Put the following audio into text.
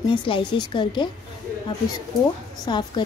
इतने स्लाइसेस करके आप इसको साफ़ कर।